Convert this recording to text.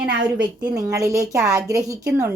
ആ ഒരു വ്യക്തി നിങ്ങളിലേക്ക് ആഗ്രഹിക്കുന്നുണ്ട്.